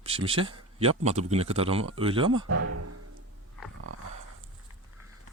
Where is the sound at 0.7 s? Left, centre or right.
Centre.